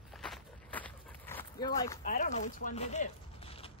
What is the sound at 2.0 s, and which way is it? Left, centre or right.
Chopping, left.